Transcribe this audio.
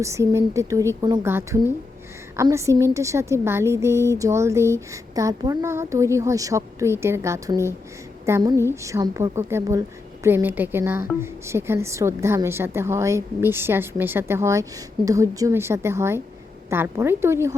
সিমেন্টে তৈরি কোনো গাঁথুনি? আমরা সিমেন্টের সাথে বালি দেই, জল দেই, তারপর না তৈরি হয় শক্ত ইটের গাঁথুনি। তেমনই সম্পর্ক কেবল প্রেমে টেকে না, সেখানে শ্রদ্ধা মেশাতে হয়, বিশ্বাস মেশাতে হয়, ধৈর্য মেশাতে হয়, তারপরেই তৈরি হয়।